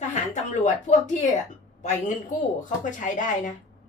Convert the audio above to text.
ทหารตำรวจพวกที่ปล่อยเงินกู้เขาก็ใช้ได้นะ